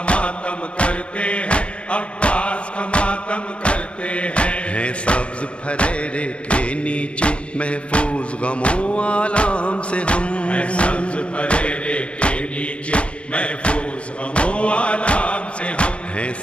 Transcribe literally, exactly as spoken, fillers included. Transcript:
मातम करते हैं, अब्बास का मातम करते हैं। हैं सब्ज़ फरेरे के नीचे महफूज गमो आलाम से हम। हैं सब्ज़ फरेरे के नीचे महफूज गमो आलाम से हम। हैं।